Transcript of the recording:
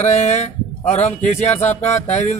रहे हैं और हम केसीआर साहब का तहे दिल।